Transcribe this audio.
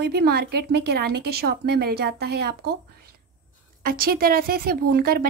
कोई भी मार्केट में किराने के शॉप में मिल जाता है आपको। अच्छी तरह से इसे भूनकर।